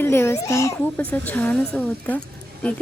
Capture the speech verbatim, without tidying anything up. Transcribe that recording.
देवस्थान खूप असं छान असं होतं. तिथे.